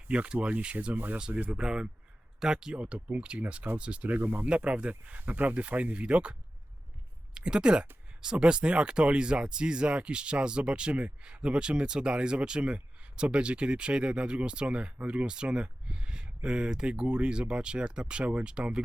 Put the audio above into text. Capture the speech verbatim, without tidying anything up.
I aktualnie siedzą, a ja sobie wybrałem taki oto punkcik na skałce, z którego mam naprawdę, naprawdę fajny widok. I to tyle z obecnej aktualizacji. Za jakiś czas zobaczymy, zobaczymy co dalej, zobaczymy, co będzie, kiedy przejdę na drugą stronę, na drugą stronę y, tej góry i zobaczę, jak ta przełęcz tam wygląda.